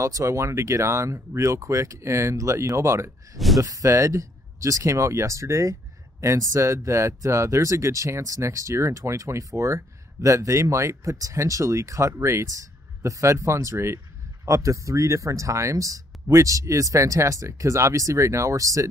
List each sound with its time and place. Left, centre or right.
0.0 s speech: right
3.3 s speech: centre
3.6 s speech: right